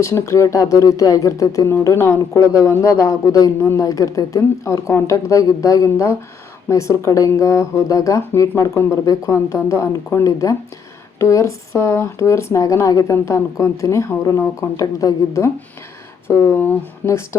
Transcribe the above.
Create ಆದೋ ರೀತಿ ಆಗಿರ್ತೈತಿ ನೋಡ್ರಿ. ನಾವು ಅನ್ಕೊಳ್ಳೋದ ಒಂದು, ಅದು ಆಗೋದ ಇನ್ನೊಂದು ಆಗಿರ್ತೈತಿ. ಅವ್ರ ಕಾಂಟ್ಯಾಕ್ಟ್ದಾಗ ಇದ್ದಾಗಿಂದ ಮೈಸೂರು ಕಡೆ ಹಿಂಗೆ ಹೋದಾಗ ಮೀಟ್ ಮಾಡ್ಕೊಂಡು ಬರಬೇಕು ಅಂತಂದು ಅಂದ್ಕೊಂಡಿದ್ದೆ. 2 ಇಯರ್ಸ್ ಮ್ಯಾಗನ ಆಗೈತೆ ಅಂತ ಅನ್ಕೊತೀನಿ ಅವರು ನಾವು ಕಾಂಟ್ಯಾಕ್ಟ್ದಾಗಿದ್ದು. So next.